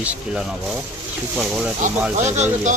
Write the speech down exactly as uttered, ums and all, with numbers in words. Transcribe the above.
વીસ કિલોનો ભાવ. સુપર ક્વોલિટી માલ છે, જોઈ લો.